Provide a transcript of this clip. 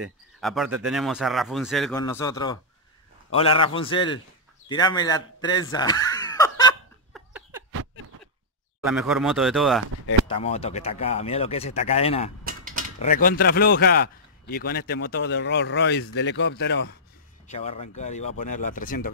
Aparte tenemos a Rapunzel con nosotros. Hola Rapunzel, tirame la trenza. La mejor moto de todas, esta moto que está acá, mirá lo que es esta cadena, recontra floja. Y con este motor del Rolls Royce, del helicóptero, ya va a arrancar y va a poner la 300.